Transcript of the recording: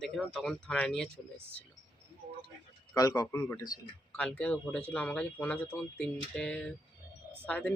দেখলাম তখন থানায় নিয়ে চলে এসেছিলো। কাল কখন ঘটেছিল? কালকে ঘটেছিল, আমার কাছে ফোন আছে তখন 3টে 3:30।